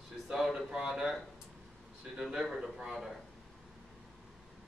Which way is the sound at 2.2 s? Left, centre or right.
Centre.